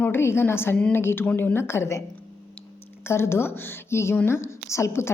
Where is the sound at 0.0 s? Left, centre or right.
Left.